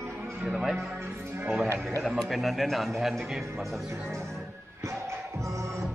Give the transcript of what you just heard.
ඒක තමයි ඕවර්හෑන්ඩ් එක. දැන් මම පෙන්වන්න යන්නේ අන්ඩර්හෑන්ඩ් එකේ මසල්ස් යූස් කරලා.